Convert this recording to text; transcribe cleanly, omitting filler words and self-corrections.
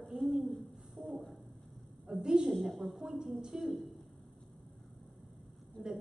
Aiming for, a vision that we're pointing to, and that